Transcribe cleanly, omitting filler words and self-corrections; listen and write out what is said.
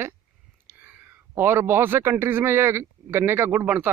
और बहुत से कंट्रीज़ में ये गन्ने का गुड़ बनता।